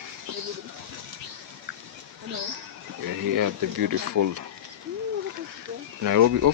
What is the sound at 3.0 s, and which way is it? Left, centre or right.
Speech, right.